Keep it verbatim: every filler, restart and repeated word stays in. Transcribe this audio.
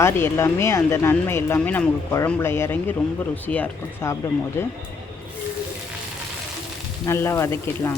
எல்லாமே அந்த நன்மை எல்லாமே நமக்கு குழம்புல இறங்கி ரொம்ப ருசியாக இருக்கும் சாப்பிடும் போது. நல்லா வதக்கிடலாம்.